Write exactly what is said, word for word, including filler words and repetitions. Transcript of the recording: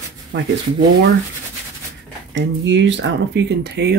Like it's wore and used. I don't know if you can tell.